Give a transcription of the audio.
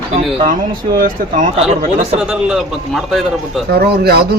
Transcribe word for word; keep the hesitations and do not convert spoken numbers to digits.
ಕಾನೂನು ಸುವ್ಯವಸ್ಥೆ ತಾವ ಕಾಪಾಡ್ಬೇಕಲ್ಲ. ಪೊಲೀಸರು ಅದಾರಲ್ಲ, ಮತ್ತೆ ಮಾಡ್ತಾ ಇದಾರ ಮತ್ತೆ. ಸರ್, ಅವ್ರಿಗೆ ಯಾವ್ದು.